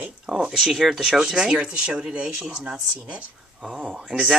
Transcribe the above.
Oh, is she here at the show today? She's here at the show today. She has not seen it. Oh, and is that